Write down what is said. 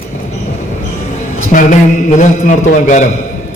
സ്മരണയും നിലനിർത്തുന്നിടത്തോളം കാലം.